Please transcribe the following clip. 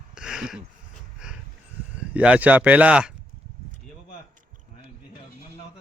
या चहा प्यायला.